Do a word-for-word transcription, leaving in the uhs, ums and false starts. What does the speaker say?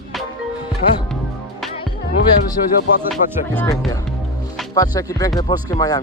He? Mówiłem, że się będzie opłacać, patrzcie, jak jest pięknie. Patrzcie, jakie piękne polskie Miami.